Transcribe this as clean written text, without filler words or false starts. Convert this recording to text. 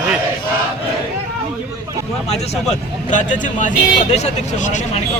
माझ्यासोबत राज्याचे माजी प्रदेशाध्यक्ष माननीय माणिकराव.